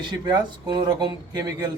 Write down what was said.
দেশি পেঁয়াজ, কোনো রকম কেমিক্যাল।